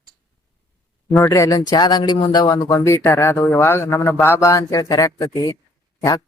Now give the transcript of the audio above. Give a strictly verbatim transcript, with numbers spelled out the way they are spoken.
ನೋಡ್ರಿ, ಅಲ್ಲೊಂದ್ ಚಾದ ಅಂಗಡಿ ಮುಂದ ಒಂದ್ ಗೊಂಬಿ ಇಟ್ಟಾರ. ಅದು ಯಾವಾಗ ನಮ್ಮನ್ನ ಬಾ ಬಾ ಅಂತ ಹೇಳಿ ಕರ್ಯಾಕ್ತತಿ. ಯಾಕ್.